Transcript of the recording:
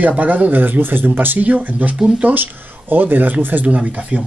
Y apagado de las luces de un pasillo en dos puntos o de las luces de una habitación.